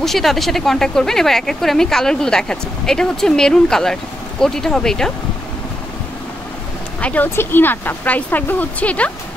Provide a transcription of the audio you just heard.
অবশ্যই তাদের সাথে কন্ট্যাক্ট করবেন। এবার এক এক করে আমি কালারগুলো দেখাচ্ছি। এটা হচ্ছে মেরুন কালার, কোটিটা হবে এটা, এটা হচ্ছে ইনারটা। প্রাইস থাকবে হচ্ছে এটা।